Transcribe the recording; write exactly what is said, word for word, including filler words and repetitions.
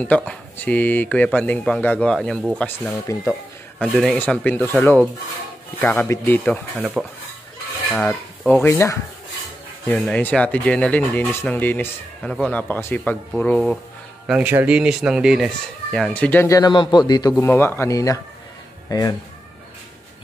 Pinto. Si Kuya Panding pa ang gagawa niyang bukas ng pinto. Andun na yung isang pinto sa loob. Ikakabit dito. Ano po. At okay na. Yun, ayun si Ate Jenaline, linis ng linis. Ano po, napakasipag. Puro lang siya linis ng linis. Yan. Si Jan Jan naman po, dito gumawa kanina. Ayun.